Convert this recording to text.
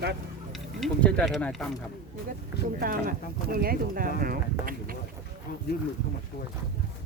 ผมเชื่อใจทนายตั้มครับ นี่ก็ตูมตามอ่ะหนูไงตูมตาม ยื่นมือเข้ามาช่วย